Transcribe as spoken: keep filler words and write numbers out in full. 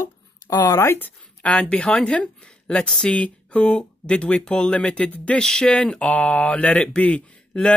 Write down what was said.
All right, and behind him, let's see who did we pull limited edition. Oh, let it be. Let